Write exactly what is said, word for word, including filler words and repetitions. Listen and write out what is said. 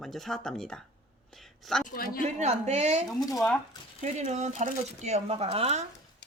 먼저 사왔답니다. 쌍. 어, 별이는 안 돼. 너무 좋아. 별이는 다른 거 줄게, 엄마가.